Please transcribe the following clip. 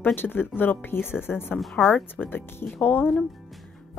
Bunch of little pieces and some hearts with the keyhole in them.